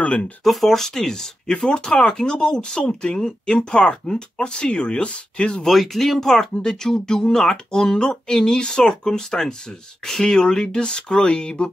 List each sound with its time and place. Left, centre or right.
0.0 s speech: left
0.4 s speech: centre
1.7 s speech: left
3.2 s speech: left
3.5 s speech: left
5.7 s speech: centre; by 11.7 s left